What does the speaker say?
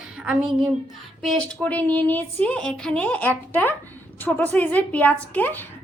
আমি পেস্ট করে নিয়ে নিয়েছি। এখানে একটা ছোট সাইজের পেঁয়াজকে।